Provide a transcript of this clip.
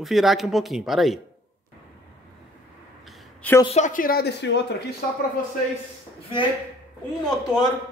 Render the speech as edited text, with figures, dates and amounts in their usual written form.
Vou virar aqui um pouquinho, para aí. Deixa eu só tirar desse outro aqui, só para vocês verem um motor.